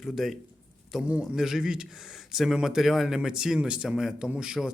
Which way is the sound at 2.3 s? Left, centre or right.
Centre.